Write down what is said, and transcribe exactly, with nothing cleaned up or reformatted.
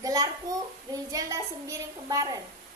Gelarku Griselda Sembiring Kembaren.